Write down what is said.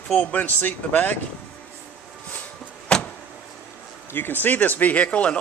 Full bench seat in the back. You can see this vehicle and